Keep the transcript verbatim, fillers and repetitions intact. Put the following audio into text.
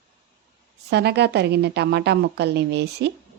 సన్నగా తరిగిన టమాటా ముక్కల్ని వేసి.